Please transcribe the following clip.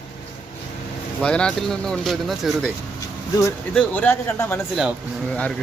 വയനാട്ടിൽ നിന്ന് കൊണ്ടുവരുന്ന ചെറുതേ. ഇത് ഒരാൾക്ക് കണ്ടാൽ മനസ്സിലാവും. ആർക്ക്?